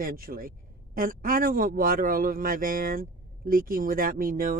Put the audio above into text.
Eventually. And I don't want water all over my van leaking without me knowing.